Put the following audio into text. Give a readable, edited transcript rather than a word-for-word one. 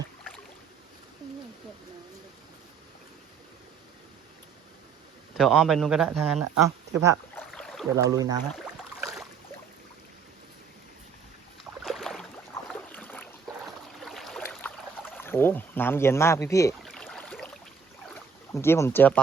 เธออ้อมไปนู้นก็ได้ทางนั้นนะเอ้าที่พัก เดี๋ยวเราลุยน้ำฮะ โอ้น้ำเย็นมากพี่ๆ เมื่อกี้ผมเจอปลา